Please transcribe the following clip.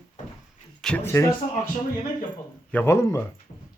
Senin İstersen akşama yemek yapalım. Yapalım mı?